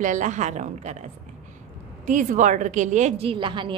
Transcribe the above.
आपल्याला हा राऊंड करायचा आहे. तीच बॉर्डर केली आहे जी लहान.